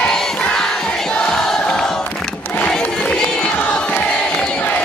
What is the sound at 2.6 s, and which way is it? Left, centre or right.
Crowd, centre.